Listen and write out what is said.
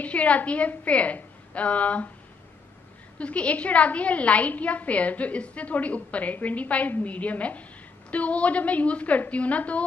एक शेड आती है फेयर, तो उसकी एक शेड आती है लाइट या फेयर जो इससे थोड़ी ऊपर है, 25 मीडियम है। तो वो जब मैं यूज़ करती हूँ ना तो